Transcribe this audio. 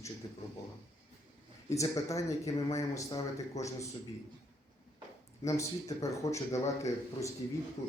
Свідчити про Бога. І це питання, яке ми маємо ставити кожен собі. Нам світ тепер хоче давати прості відповіді.